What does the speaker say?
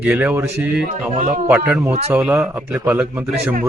गेल्या वर्षी आम्हाला पाटण महोत्सवाला आपले पालकमंत्री शंभू.